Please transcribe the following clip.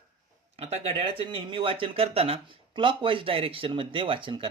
आता घड्याळाचे नेहमी वाचन करताना क्लॉकवाईज डायरेक्शनमध्ये वाचन.